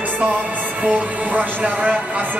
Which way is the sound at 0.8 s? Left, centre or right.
Right.